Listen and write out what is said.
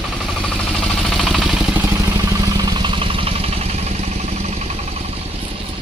(no speech)